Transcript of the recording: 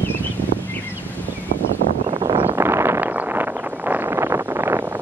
(no speech)